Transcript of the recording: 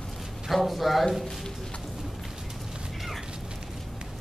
Prophesied.